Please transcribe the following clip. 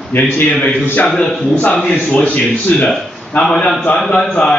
沿切线飞出，像这个图上面所显示的，那么这样转转转。